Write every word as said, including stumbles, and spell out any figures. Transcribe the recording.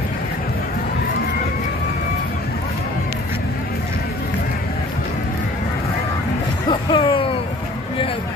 Oh, yes.